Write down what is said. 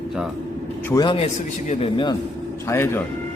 자, 조향에 쓰시게 되면 좌회전.